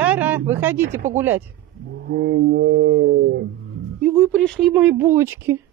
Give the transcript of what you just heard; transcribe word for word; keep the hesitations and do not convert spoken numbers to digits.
Ара, выходите погулять. И вы пришли, мои булочки.